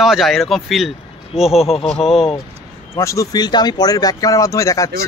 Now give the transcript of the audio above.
নেওয়া যায় এরকম ফিল। ও হো হো হো হো, তোমার শুধু ফিলটা আমি পরের ব্যাক ক্যামেরার মাধ্যমে দেখাচ্ছি।